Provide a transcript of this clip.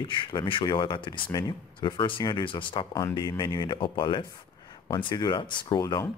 Let me show you how I got to this menu. So the first thing I do is just tap on the menu in the upper left. Once you do that, scroll down.